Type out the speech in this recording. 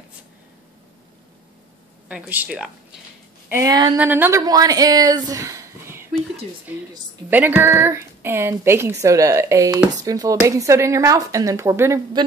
I think we should do that. And then another one is Well, you could do a spoon. Just vinegar and baking soda. A spoonful of baking soda in your mouth and then pour vinegar.